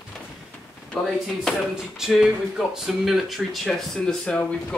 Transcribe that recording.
Lot 1872, we've got some military chests in the cell. We've got